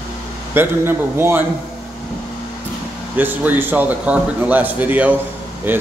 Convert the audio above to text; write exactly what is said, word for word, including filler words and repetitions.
Bedroom number one. This is where you saw the carpet in the last video.